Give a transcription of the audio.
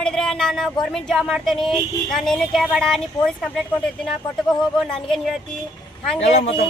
ಮಾಡಿದ್ರೆ ನಾನು government job ಮಾಡ್ತೇನೆ, ನಾನೇನು ಕೇಳಬೇಡ, ನೀ ಪೊಲೀಸ್ ಕಂಪ್ಲೇಂಟ್ ಕೊಟ್ಟಿರ್ತೀನಿ, ಕೊಟ್ಟಕೋ ಹೋಗು, ನನಗೇನು ಹೇಳ್ತಿ, ಹಂಗೆ ಹೇಳ್ತಿ.